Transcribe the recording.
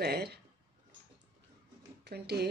Square 28.